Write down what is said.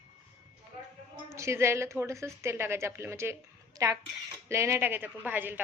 शिजायला थोडंसंच तेल टाकायचं आपल्याला, म्हणजे लय नाही टाकायचं, आपण भाजीला.